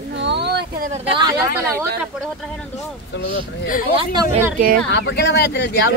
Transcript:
No, es que de verdad, allá está la otra, por eso trajeron dos. Solo dos trajeron. Allá está una arriba. Ah, ¿por qué la voy a traer el diablo?